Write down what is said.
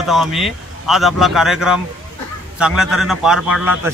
आम्ही आज आपला कार्यक्रम चांगल्या तऱ्हेनं पार पाडला.